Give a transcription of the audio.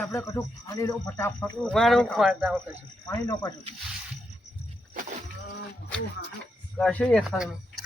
આપણે કશું ખાલી લો ફટાફટ. મારું ખોરતા કશું. પાણી લો કશું. કશું દેખાતું.